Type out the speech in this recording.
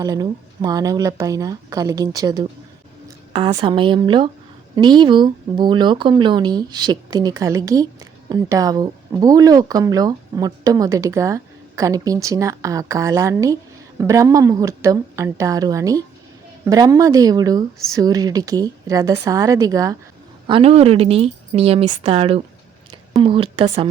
మానవులపైన కలిగించదు. ఆ సమయంలో నీవు భూలోకంలోని శక్తిని కలిగి ఉంటావు. భూలోకంలో మొట్టమొదటిగా కనిపించిన ఆ కాలాన్ని బ్రహ్మ ముహూర్తం అంటారు అని బ్రహ్మదేవుడు సూర్యుడికి రథసారథిగా అనువరుడిని నియమిస్తాడు. ముహూర్త.